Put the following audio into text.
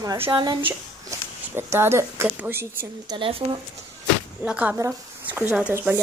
La challenge. Aspettate che posiziono il telefono, la camera, scusate, ho sbagliato.